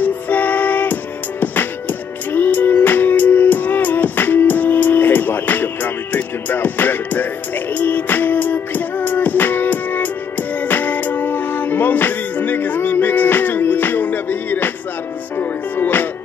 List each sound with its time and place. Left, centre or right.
0.0 s music: left